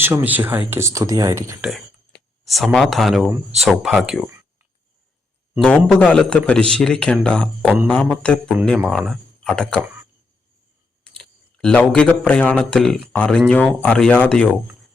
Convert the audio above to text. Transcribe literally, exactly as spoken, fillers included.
ഈശോ മിശിഹായ്ക്ക് സ്തുതിയായിരിക്കട്ടെ. സമാധാനവും സൗഭാഗ്യവും. നോമ്പുകാലത്ത് പരിശീലിക്കേണ്ട ഒന്നാമത്തെ പുണ്യമാണ് അടക്കം. ലൗകിക പ്രയാണത്തിൽ അറിഞ്ഞോ അറിയാതെയോ.